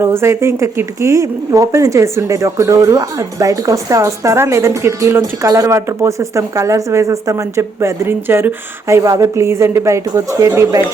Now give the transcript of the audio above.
రోజైతే ఇంకా కిటికీ ఓపెన్ చేసి ఉండేది ఒక డోరు. బయటకు వస్తే వస్తారా, లేదంటే కిటికీలోంచి కలర్ వాటర్ పోసేస్తాం, కలర్స్ వేసేస్తాం అని చెప్పి బెదిరించారు. అయ్యి బాబాయ్ ప్లీజ్ అండి బయటకు వచ్చేయండి. బెడ్.